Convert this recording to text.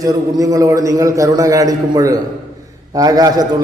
ചെറു കുഞ്ഞുങ്ങളോട് നിങ്ങൾ കരുണ കാണിക്കുമ്പോൾ ആകാശത്തുള്ള